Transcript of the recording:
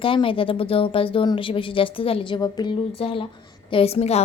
काय माहीत, आता जवळपास 2 वर्षापेक्षा जास्त झाले. जेव्हा पिल्लू झाला त्यावेळेस मी गावात.